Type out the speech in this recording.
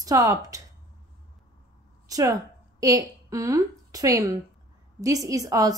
Stopped. Tr, A, M, trim. This is also